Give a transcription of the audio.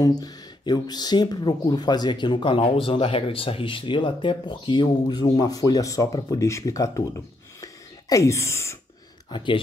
Eu sempre procuro fazer aqui no canal usando a regra de Sarrus Estrela, até porque eu uso uma folha só para poder explicar tudo. É isso. Aqui a